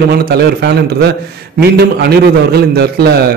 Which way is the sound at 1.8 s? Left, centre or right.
Right.